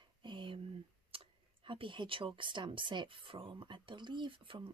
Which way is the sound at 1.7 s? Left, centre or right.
Right.